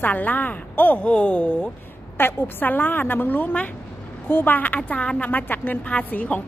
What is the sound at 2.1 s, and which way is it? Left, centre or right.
A woman's voice, left.